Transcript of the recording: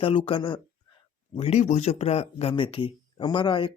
તાલુકાના વીડી ભોજપરા ગામેથી અમારા એક.